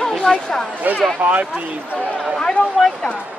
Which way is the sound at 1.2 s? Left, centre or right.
Right.